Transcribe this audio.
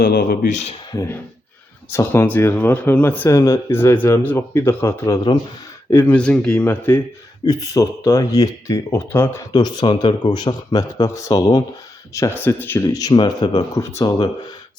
Əlavə bir saxlanıcı yeri var. Hörmətli izləyicilərimiz, bax bir də xatırladıram. Evimizin qiyməti 3 sotda 7 otaq, 4 sanitar qovşaq, mətbəx, salon, şəxsi tikili 2 mərtəbə, kupçalı.